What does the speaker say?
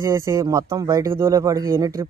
చేసి మొత్తం బయటకు దూలేపాటికి ఎన్ని ట్రిప్.